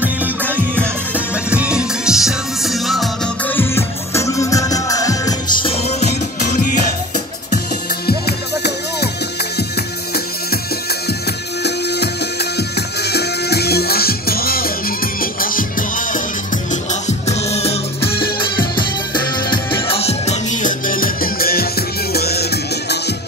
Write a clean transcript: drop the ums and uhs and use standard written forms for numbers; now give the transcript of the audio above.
الجاية ما تغيب الشمس العربية، طول ما أنا عايش فوق الدنيا. بالأحضان بالأحضان بالأحضان بالأحضان يا بلدنا يا حلوة بالأحضان.